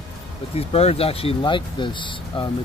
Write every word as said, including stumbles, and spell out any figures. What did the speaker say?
But these birds actually like this uh,